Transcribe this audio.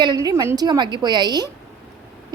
మంచిగా మగ్గిపోయాయి.